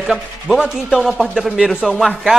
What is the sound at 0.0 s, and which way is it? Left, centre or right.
Speech, centre.